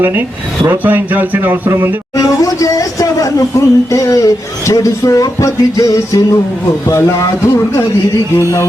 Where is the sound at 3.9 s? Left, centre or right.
Left.